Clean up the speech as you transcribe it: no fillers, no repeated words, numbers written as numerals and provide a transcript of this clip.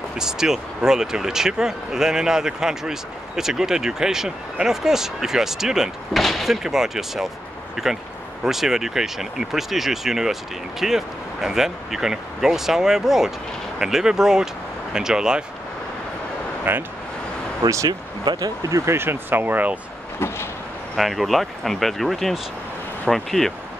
It's still relatively cheaper than in other countries. It's a good education. And of course, if you're a student, think about yourself. You can receive education in prestigious university in Kiev, and then you can go somewhere abroad and live abroad, enjoy life, and receive better education somewhere else. And good luck and best greetings from Kiev.